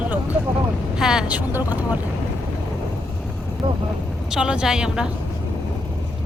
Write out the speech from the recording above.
লোক। হ্যাঁ, সুন্দর কথা বলে। চলো যাই আমরা।